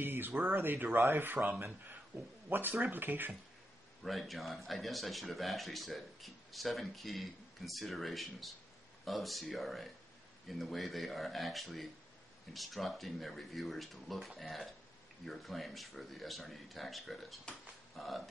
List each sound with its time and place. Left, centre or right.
0.0 s a sound: right
0.4 s speech: right
2.7 s speech: right
4.0 s speech: centre